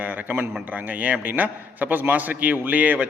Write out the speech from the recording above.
Recommend பண்ணுறாங்க. ஏன் அப்படின்னா, suppose master key உள்ளேயே.